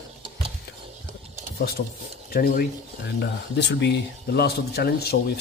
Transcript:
1st of January, and this will be the last of the challenge. So we've